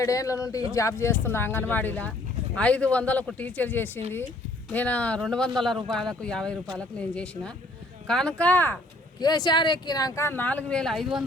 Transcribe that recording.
7 ఏళ్ళ నుండి ఈ జాబ్ చేస్తున్నా అంగన్వాడీలో. 500కు టీచర్ చేసింది. నేను 200 రూపాయలకు 50 రూపాయలకు నేను చేసిన. కనుక కేసీఆర్ ఎక్కినాక 4500.